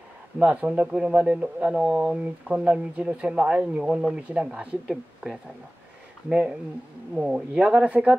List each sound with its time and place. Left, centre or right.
0.4 s speech: right
4.8 s a woman's voice: centre
6.2 s speech: centre